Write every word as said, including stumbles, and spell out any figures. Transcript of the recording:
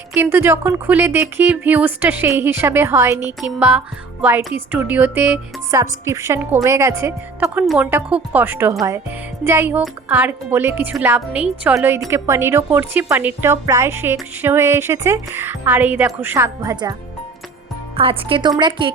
কিন্তু যখন খুলে দেখি ভিউজটা সেই হিসাবে হয়নি কিংবা ওয়াইটি স্টুডিওতে সাবস্ক্রিপশান কমে গেছে, তখন মনটা খুব কষ্ট হয়। যাই হোক, আর বলে কিছু লাভ নেই। চলো এদিকে পনিরও করছি, পনিরটাও প্রায় শেষ হয়ে এসেছে। আর এই দেখো শাক ভাজা। আজকে তোমরা কে